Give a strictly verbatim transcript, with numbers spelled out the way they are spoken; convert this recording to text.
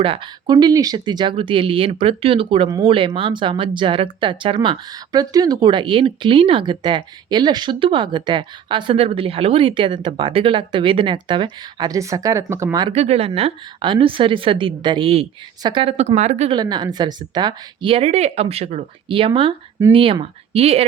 ಕುಂಡಲಿನಿ ಶಕ್ತಿ ಜಾಗೃತಿಯಲ್ಲಿ ಏನು ಪ್ರತಿಯೊಂದು ಕೂಡ ಮೂಳೆ, ಮಾಂಸ, ಮಜ್ಜ, ರಕ್ತ, ಚರ್ಮ ಪ್ರತಿಯೊಂದು ಕೂಡ ಏನು ಕ್ಲೀನ್ ಆಗುತ್ತೆ, ಎಲ್ಲ ಶುದ್ಧವಾಗುತ್ತೆ. ಆ ಸಂದರ್ಭದಲ್ಲಿ ಹಲವು ರೀತಿಯಾದಂಥ ಬಾಧೆಗಳಾಗ್ತವೆ, ವೇದನೆ ಆಗ್ತವೆ. ಆದರೆ ಸಕಾರಾತ್ಮಕ ಮಾರ್ಗಗಳನ್ನು ಅನುಸರಿಸದಿದ್ದರೆ, ಸಕಾರಾತ್ಮಕ ಮಾರ್ಗಗಳನ್ನು ಅನುಸರಿಸುತ್ತಾ ಎರಡೇ ಅಂಶಗಳು, ಯಮ, ನಿಯಮ, ಈ.